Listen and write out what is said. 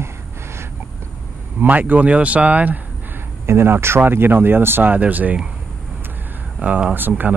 Might go on the other side, and then I'll try to get on the other side. There's a some kind